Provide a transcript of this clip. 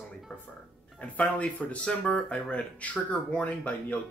Prefer. And finally, for December, I read Trigger Warning by Neil